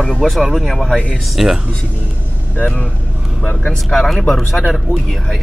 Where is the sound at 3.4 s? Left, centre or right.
Left.